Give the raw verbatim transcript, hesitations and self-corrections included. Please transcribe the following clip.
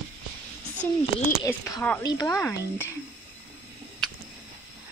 Cindy is partly blind.